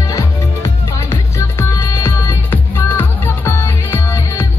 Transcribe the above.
पांडूच्या पाय.